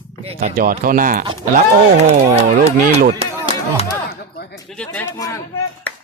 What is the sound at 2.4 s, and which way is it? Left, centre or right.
Speech, right.